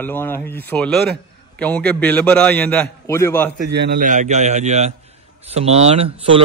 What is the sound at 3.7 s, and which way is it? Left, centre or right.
A man's voice, right.